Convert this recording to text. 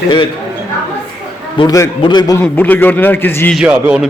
Evet. Burada gördüğün herkes yiyici abi. Onu.